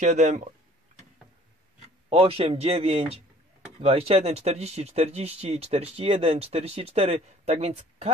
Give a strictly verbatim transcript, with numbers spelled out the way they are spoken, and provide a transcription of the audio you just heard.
siedem, osiem, dziewięć, dwadzieścia jeden, czterdzieści, czterdzieści, czterdzieści jeden, czterdzieści cztery. Tak więc